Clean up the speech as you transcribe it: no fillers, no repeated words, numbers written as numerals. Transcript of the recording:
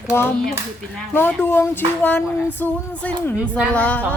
ความ รอดวงชีวันสูญสิ้นสลา